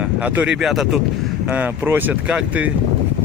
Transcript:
А то ребята тут просят, как ты.